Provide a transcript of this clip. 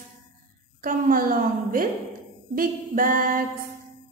Come along with big bags.